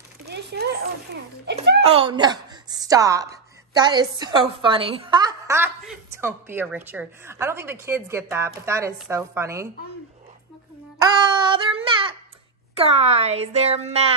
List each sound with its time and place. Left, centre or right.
0.3 s speech: right
1.9 s a woman's voice: centre
11.0 s music: centre
12.7 s a woman's voice: centre